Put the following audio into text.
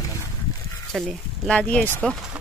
चलिए ला दिए इसको।